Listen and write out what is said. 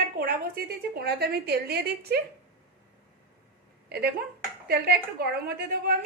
আর কোড়া বসিয়ে দিয়েছি, কোড়াতে আমি তেল দিয়ে দিচ্ছি। এ দেখুন, তেলটা একটু গরম হতে দেবো আমি।